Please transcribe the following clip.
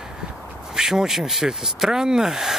В общем, очень все это странно.